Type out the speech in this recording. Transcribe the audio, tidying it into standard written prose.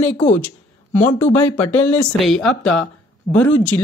અને કોચ મોન્ટુભાઈ પટેલને શ્રેય આપતા ભરૂચ જિલ્લા.